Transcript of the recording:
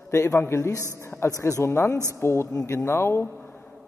Der Evangelist als Resonanzboden genau